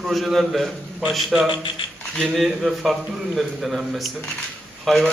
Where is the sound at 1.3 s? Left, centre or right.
Centre.